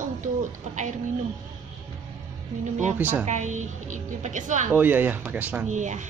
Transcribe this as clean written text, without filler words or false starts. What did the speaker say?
Untuk tempat air minum. Minum yang bisa. Pakai itu, pakai selang. Oh iya ya, pakai selang. Iya.